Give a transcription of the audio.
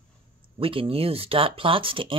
We can use dot plots to